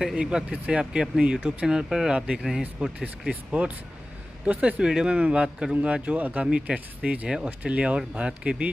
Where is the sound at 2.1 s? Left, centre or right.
Centre.